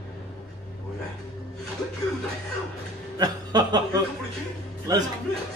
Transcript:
Oh yeah. Let's go.